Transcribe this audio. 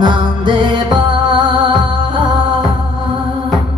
Nande.